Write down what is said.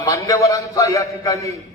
मान्यवरांचा या ठिकाणी.